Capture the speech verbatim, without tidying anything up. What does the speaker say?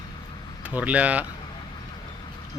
थोरल्या.